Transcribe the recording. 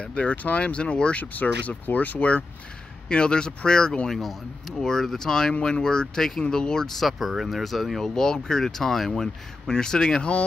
There are times in a worship service, of course, where there's a prayer going on, or the time when we're taking the Lord's Supper and there's a long period of time when you're sitting at home.